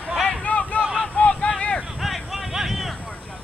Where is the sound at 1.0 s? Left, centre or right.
Left.